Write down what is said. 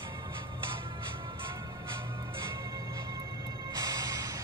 (no speech)